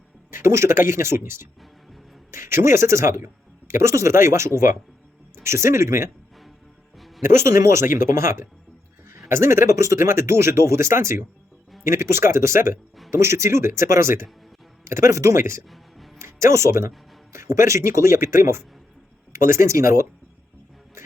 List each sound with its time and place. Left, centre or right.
0.3 s speech: right
7.3 s speech: right